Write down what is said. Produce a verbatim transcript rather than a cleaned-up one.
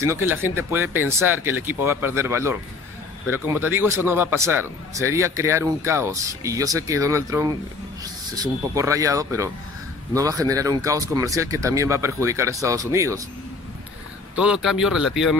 Sino que la gente puede pensar que el equipo va a perder valor. Pero como te digo, eso no va a pasar. Sería crear un caos. Y yo sé que Donald Trump es un poco rayado, pero no va a generar un caos comercial que también va a perjudicar a Estados Unidos. Todo cambio relativamente